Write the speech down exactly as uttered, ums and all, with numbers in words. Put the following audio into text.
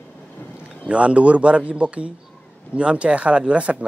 Ñu ànd wër barab yi mbokk yi, ñu am ci ay xalaat yu rafet nag.